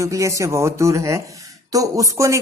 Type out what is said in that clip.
Nucleus से बहुत दूर है, तो उसको।